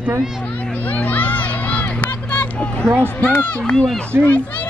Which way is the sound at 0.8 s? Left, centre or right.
Left.